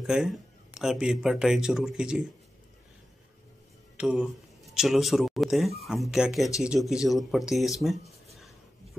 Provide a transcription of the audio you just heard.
है, आप भी एक बार ट्राई ज़रूर कीजिए। तो चलो शुरू करते हैं। हम क्या क्या चीज़ों की ज़रूरत पड़ती है इसमें।